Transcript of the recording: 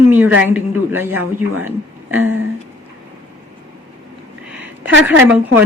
มีแรงดึงดูดและเย้ายวน ถ้าใครบางคน